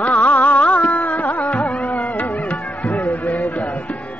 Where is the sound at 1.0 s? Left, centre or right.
Left.